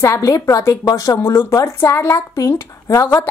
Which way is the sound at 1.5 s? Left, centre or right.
Left.